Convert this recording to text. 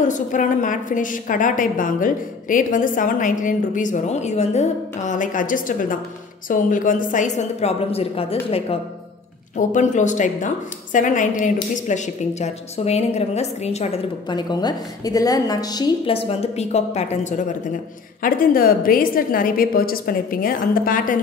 ஒரு சூப்பரான matte finish கடா type bangle. Rate வந்து 799 ருபீஸ் வரும். இது வந்து லைக் அட்ஜஸ்டபிள் தான். ஸோ உங்களுக்கு வந்து சைஸ் வந்து ப்ராப்ளம்ஸ் இருக்காது. Like open close type தான். 799 rupees plus shipping charge. So வேணுங்கிறவங்க ஸ்க்ரீன்ஷாட் எடுத்து புக் பண்ணிக்கோங்க. இதில் நக்ஷி ப்ளஸ் வந்து பீகாக் பேட்டர்ன்ஸோட வருதுங்க. அடுத்து இந்த பிரேஸ்லெட் நிறைய பேர் பர்ச்சேஸ் பண்ணியிருப்பீங்க. அந்த பேட்டர்ன்.